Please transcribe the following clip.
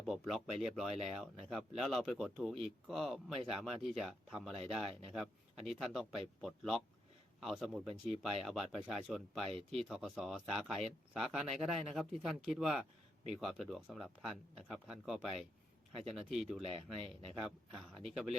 ระบบล็อกไปเรียบร้อยแล้วนะครับ แล้วเราไปกดถูกอีกก็ไม่สามารถที่จะทำอะไรได้นะครับ อันนี้ท่านต้องไปปลดล็อก เอาสมุดบัญชีไปเอาบัตรประชาชนไปที่ธกสสาขาไหนก็ได้นะครับ ที่ท่านคิดว่ามีความสะดวกสำหรับท่านนะครับ ท่านก็ไปให้เจ้าหน้าที่ดูแลให้นะครับอันนี้ก็เป็นเรื่อง